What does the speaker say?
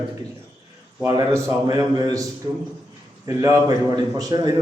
കിട്ടില്ല. വളരെ സമയം വേസ്റ്റും എല്ലാ പരിപാടിയും. പക്ഷേ അതിന്.